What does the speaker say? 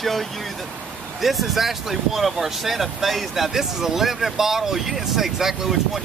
Show you that this is actually one of our Santa Fe's. Now this is a limited bottle. You didn't say exactly which one.